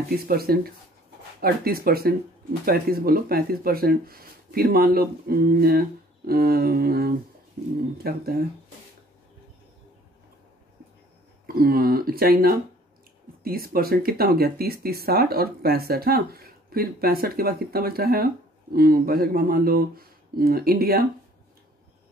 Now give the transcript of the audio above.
35%, 38%, 35 बोलो, 35%। फिर मान लो क्या होता है, चाइना 30%, कितना हो गया, 30 30 60 और 65। हाँ, फिर 65 के बाद कितना बच रहा है, 65 के बाद मान लो इंडिया।